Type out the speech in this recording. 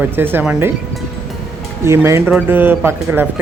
వచ్చేసామండి. ఈ main road పక్కకి లెఫ్ట్.